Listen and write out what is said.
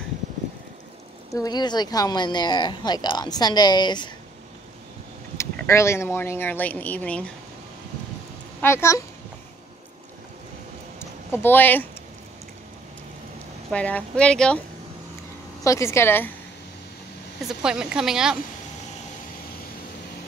We would usually come when they're like on Sundays, early in the morning or late in the evening. All right, come. Good boy. But we gotta go. Floki's got his appointment coming up.